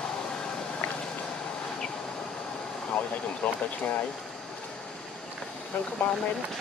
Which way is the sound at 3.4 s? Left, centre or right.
Left.